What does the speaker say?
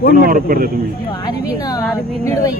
कोण आरोप करताय तुम्ही? अरविंद बिडवई.